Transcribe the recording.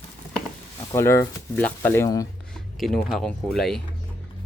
Color black pala yung kinuha kong kulay.